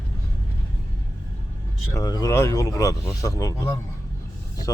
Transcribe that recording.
Hə, buranın yolu buradır. Bax, saxla burada. Olar mı?